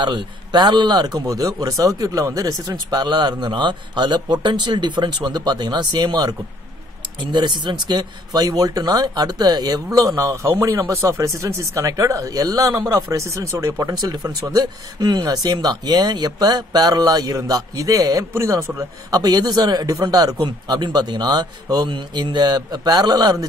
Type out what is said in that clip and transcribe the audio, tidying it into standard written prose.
பேரலா இருக்கும்போது ஒரு சர்க்கியூட்ல வந்து ரெசிஸ்டன்ஸ் பேரலா இருந்ததுன்னா அதுல பொட்டன்ஷியல் டிஃபரன்ஸ் வந்து பாத்தீங்கன்னா சேமா இருக்கும். இந்த ரெசிஸ்டன்ஸ்க்கு 5 வோல்ட்னா அடுத்த எவ்வளோ how many numbers of resistance is connected, எல்லா நம்பர் ஆஃப் ரெசிஸ்டன்ஸோடைய பொட்டன்ஷியல் டிஃபரன்ஸ் வந்து சேம் தான். ஏன்? எப்ப பேரலா இருந்தா. இதே புரியுதா நான் சொல்றேன்? அப்ப எது சார் டிஃபரெண்டா இருக்கும் அப்படின்னு பாத்தீங்கன்னா, இந்த பேரலா இருந்துச்சு.